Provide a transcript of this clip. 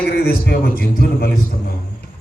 దగ్గరికి తీసుకుపోయి ఒక జంతువుని బలిస్తున్నాం.